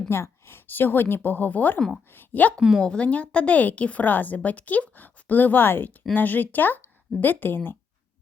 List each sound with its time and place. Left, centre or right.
0.1 s a woman's voice: left
2.8 s a woman's voice: centre